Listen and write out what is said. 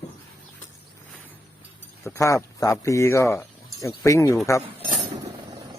สภาพ3 ปีก็ยังปิ้งอยู่ครับ